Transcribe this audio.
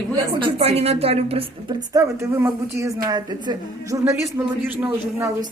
Я хочу пані Наталю представити, ви, мабуть, її знаєте. Це журналіст молодіжного журналу.